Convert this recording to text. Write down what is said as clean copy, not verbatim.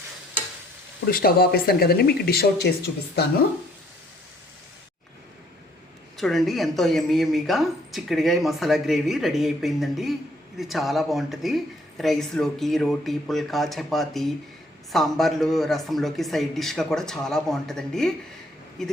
ఇప్పుడు స్టవ్ ఆపేస్తాను కదండి, మీకు డిష్ అవుట్ చేసి చూపిస్తాను. చూడండి, ఎంతో యమ్మీ యమ్మీగా చిక్కుడుకాయ మసాలా గ్రేవీ రెడీ అయిపోయిందండి. ఇది చాలా బాగుంటుంది. రైస్లోకి, రోటీ, పుల్కా, చపాతీ, సాంబార్లు, రసంలోకి సైడ్ డిష్గా కూడా చాలా బాగుంటుందండి. ఇది.